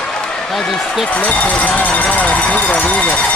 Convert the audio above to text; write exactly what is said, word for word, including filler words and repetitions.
Has his stick lifted, man, you don't want to take it or leave it.